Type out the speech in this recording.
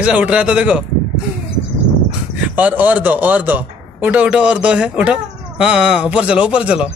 ऐसा उठ रहा है तो देखो। और दो, और दो, उठो उठो, और दो है, उठो। हाँ हाँ, ऊपर चलो, ऊपर चलो।